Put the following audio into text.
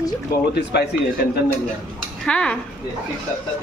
बहुत ही स्पाइसी है, टेंशन नहीं लेना। हाँ। टेस्टी के साथ साथ।